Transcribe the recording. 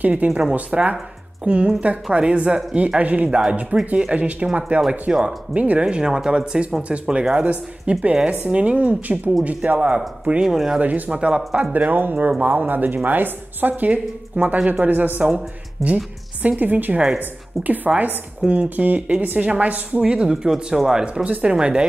Que ele tem para mostrar com muita clareza e agilidade, porque a gente tem uma tela aqui, ó, bem grande, né? Uma tela de 6.6 polegadas, IPS, não é nenhum tipo de tela premium, nem nada disso, uma tela padrão, normal, nada demais, só que com uma taxa de atualização de 120 Hz, o que faz com que ele seja mais fluido do que outros celulares. Para vocês terem uma ideia,